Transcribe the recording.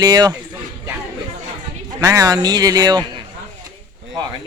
ร็วๆ มาหามามีเร็วๆ พ่อกัน